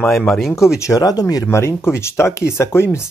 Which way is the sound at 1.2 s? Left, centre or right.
Left.